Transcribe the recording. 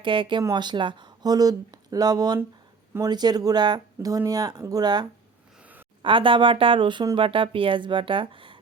একে একে মশলা, হলুদ, লবণ, মরিচের গুঁড়া, ধনিয়া গুঁড়া, আদা বাটা, রসুন বাটা, পেঁয়াজ বাটা।